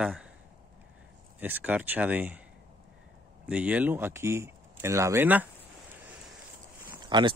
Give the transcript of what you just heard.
Escarcha de hielo aquí en la avena.